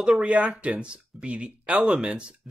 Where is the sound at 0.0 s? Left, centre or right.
Centre.